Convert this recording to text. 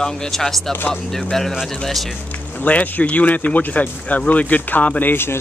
I'm going to try to step up and do better than I did last year. Last year, you and Anthony Woodruff had a really good combination.